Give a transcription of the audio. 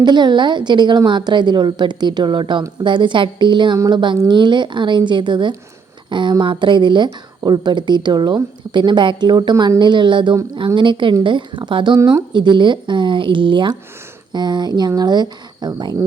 ഫ്രണ്ടിലുള്ള ചെടികൾ മാത്രമേ ഇതിൽ ഉൾപ്പെടുത്തിയിട്ടുള്ളൂ കേട്ടോ. അതായത് ചട്ടിയിൽ നമ്മൾ ഭംഗിയിൽ അറേഞ്ച് ചെയ്തത് മാത്രമേ ഇതിൽ ഉൾപ്പെടുത്തിയിട്ടുള്ളൂ. പിന്നെ ബാക്കിലോട്ട് മണ്ണിലുള്ളതും അങ്ങനെയൊക്കെ ഉണ്ട്. അപ്പോൾ അതൊന്നും ഇതിൽ ഇല്ല. ഞങ്ങൾ.